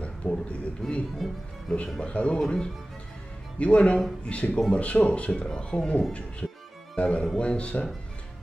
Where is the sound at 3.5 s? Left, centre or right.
Left.